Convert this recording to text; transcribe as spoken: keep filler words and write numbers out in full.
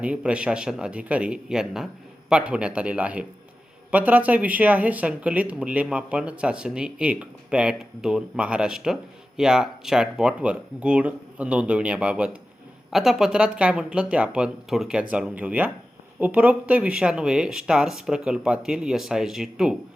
आणि प्रशासन अधिकारी यांना पाठवण्यात आलेला आहे. पत्राचा विषय आहे संकलित मूल्यमापन चाचणी एक पॅट दोन महाराष्ट्र या चॅटबॉटवर गुण नोंदविण्याबाबत. आता पत्रात काय म्हटलं ते आपण थोडक्यात जाणून घेऊया. उपरोक्त विषयान्वये स्टार्स प्रकल्पातील S I G to.